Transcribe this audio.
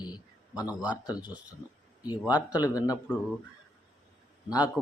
మనం వార్తలు చూస్తున్నాం. ఈ వార్తలు విన్నప్పుడు నాకు.